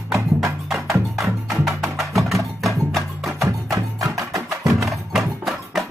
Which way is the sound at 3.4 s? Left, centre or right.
Right.